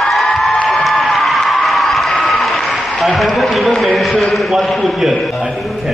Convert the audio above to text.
I haven't even mentioned what food yet. I think we can.